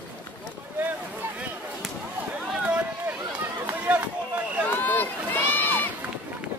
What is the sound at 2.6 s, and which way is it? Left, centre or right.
Run, right.